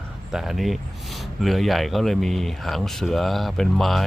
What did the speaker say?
แต่อันนี้ เรือใหญ่เขาเลยมีหางเสือเป็นไม้